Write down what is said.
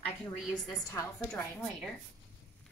I can reuse this towel for drying later.